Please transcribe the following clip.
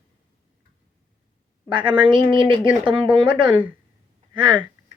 Baka manginginig yung tumbong mo doon. Ha?